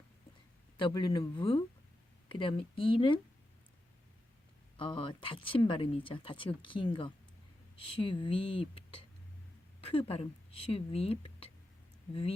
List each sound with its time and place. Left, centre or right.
0.8 s a woman's voice: centre
4.8 s a woman's voice: left